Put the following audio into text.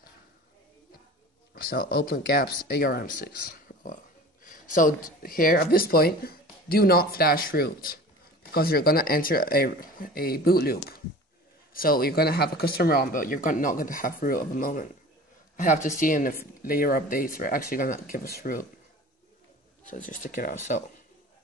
So open GApps ARM6. So here at this point, do not flash root because you're gonna enter a boot loop. So you're gonna have a custom ROM, but you're not gonna have root at the moment. I have to see if later updates are actually gonna give us root. So just check it out. So.